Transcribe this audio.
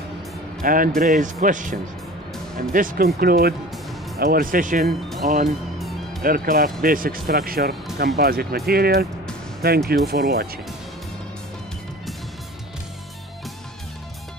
and raise questions. And this concludes our session on aircraft basic structure composite material. Thank you for watching.